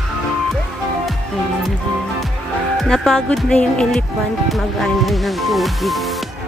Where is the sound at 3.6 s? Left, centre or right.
Centre.